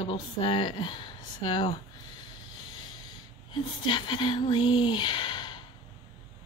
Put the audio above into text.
Double set, so it's definitely.